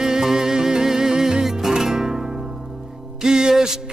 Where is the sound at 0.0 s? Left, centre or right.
Centre.